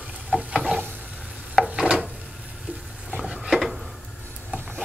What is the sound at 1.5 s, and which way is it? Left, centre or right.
Rub, centre.